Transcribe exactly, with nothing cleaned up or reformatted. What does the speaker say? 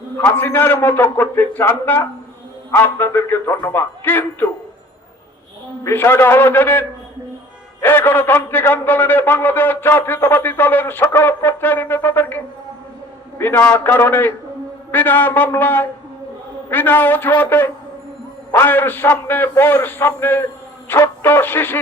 হাসিনার মতো করতে চান না, আপনাদেরকে ধন্যবাদ। কিন্তু বিষয়টা হলো, যেদিন এই গণতান্ত্রিক আন্দোলনে বাংলাদেশ জাতীয়তাবাদী দলের সকল পর্যায়ের নেতাদেরকে বিনা কারণে, বিনা মামলায়, বিনা অজুহাতে মায়ের সামনে, বউয়ের সামনে ছোট্ট শিশু।